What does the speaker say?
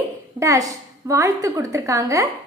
Dash வாழ்த்து கொடுத்துருக்காங்க.